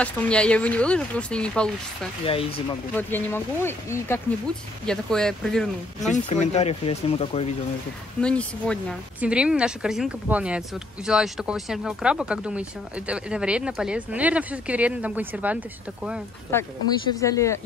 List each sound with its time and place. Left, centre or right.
0.0 s speech: centre
2.2 s speech: centre
2.9 s speech: centre
6.1 s speech: left
8.2 s speech: centre
16.5 s speech: centre